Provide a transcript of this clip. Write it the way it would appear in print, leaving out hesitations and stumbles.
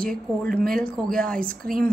Cold milk हो गया, ice cream.